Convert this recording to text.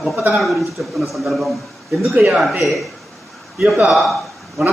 గొప్పతనాన్ని గురించి చెప్తున్న సందర్భం. ఎందుకయ్యా అంటే ఈ యొక్క వన